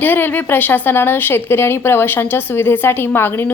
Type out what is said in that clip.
मध्य रेल्वे प्रशासनानं शेतकरी आणि प्रवाशांच्या सुविधेसाठी मागणी.